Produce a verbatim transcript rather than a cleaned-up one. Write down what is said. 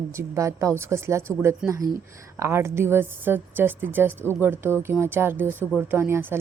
अजिबात पाऊस कसलाच उघडत नाही. आठ दिवसच जास्तीत जास्त उघडतो किंवा चार दिवस उघडतो आणि असा.